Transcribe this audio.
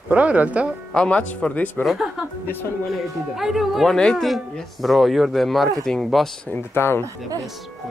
Però in realtà, how much for this, bro? This one 180. 180? Yes. Bro, you're the marketing boss in the town. The best.